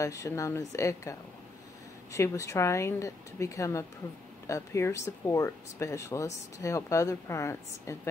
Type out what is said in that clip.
Known as ECHO. She was trained to become a peer support specialist to help other parents and